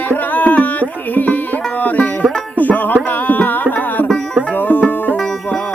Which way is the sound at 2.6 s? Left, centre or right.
Left.